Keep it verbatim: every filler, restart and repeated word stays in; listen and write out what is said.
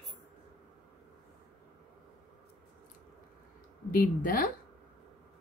Did the